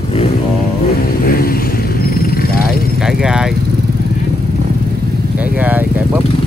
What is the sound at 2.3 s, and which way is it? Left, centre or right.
Vehicle, left.